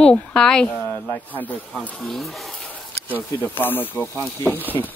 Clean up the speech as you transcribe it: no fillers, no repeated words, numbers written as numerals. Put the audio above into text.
Hi. Like 100 pumpkin. So see the farmer grow pumpkin.